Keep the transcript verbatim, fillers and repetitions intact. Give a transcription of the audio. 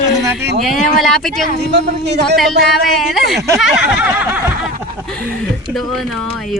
Ano natin? Yan yung malapit yung hotel namin. Doon, oh. Ayun.